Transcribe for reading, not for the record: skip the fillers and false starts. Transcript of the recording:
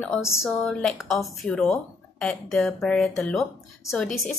Also lack of furrow at the parietal lobe. So this is